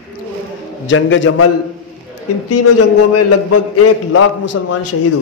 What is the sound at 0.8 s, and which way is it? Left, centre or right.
Speech, left.